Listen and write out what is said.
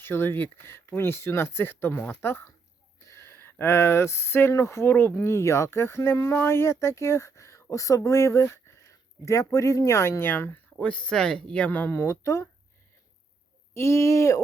Чоловік повністю на цих томатах. Сильно хвороб ніяких немає таких особливих. Для порівняння, ось це Ямамото. І